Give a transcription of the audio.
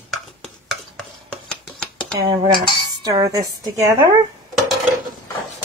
And we're going to stir this together.